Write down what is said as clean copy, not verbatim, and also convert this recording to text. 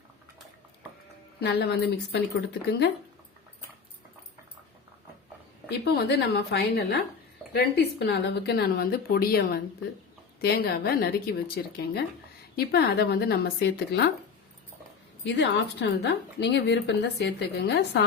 நல்லா வந்து மிக்ஸ் பண்ணி கொடுத்துக்குங்க. இப்போ வந்து நம்ம ஃபைனலாக 2 டீஸ்பூன் அளவுக்கு நான் வந்து பொடியை வந்து தேங்காவை நறுக்கி வச்சிருக்கேங்க. இப்போ அதை வந்து நம்ம சேர்த்துக்கலாம். இது ஆப்ஷனல் தான், நீங்கள் விருப்பம் தான் சேர்த்துக்கோங்க.